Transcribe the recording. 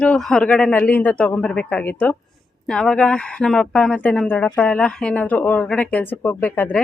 ಹೊರಗಡೆ ನಲ್ಲಿಯಿಂದ ತೊಗೊಂಬರ್ಬೇಕಾಗಿತ್ತು. ಆವಾಗ ನಮ್ಮಪ್ಪ ಮತ್ತು ನಮ್ಮ ದೊಡ್ಡಪ್ಪ ಎಲ್ಲ ಏನಾದರೂ ಹೊರಗಡೆ ಕೆಲ್ಸಕ್ಕೆ ಹೋಗಬೇಕಾದ್ರೆ.